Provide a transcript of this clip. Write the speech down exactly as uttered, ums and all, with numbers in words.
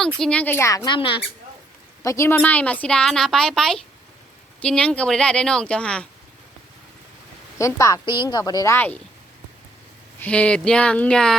องกินหยังก็อยากน้ำนะ ไปกินบะไม้มาซิดานะไปไป กินหยังก็บ่ได้ได้ได้น้องเจ้าค่ะ เห็นปากตีงก็บ่ได้ได้ เหตุยังไง